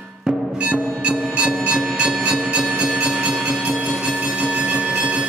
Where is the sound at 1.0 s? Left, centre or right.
Right.